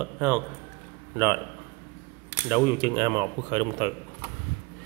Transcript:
Thấy không? Rồi đấu vô chân A1 của khởi động từ.